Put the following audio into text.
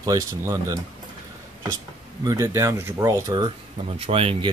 Placed in London. Just moved it down to Gibraltar. I'm going to try and get